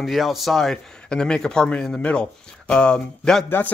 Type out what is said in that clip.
the outside and the main compartment in the middle. That's